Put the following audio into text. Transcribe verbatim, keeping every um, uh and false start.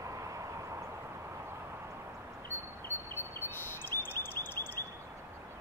(no speech)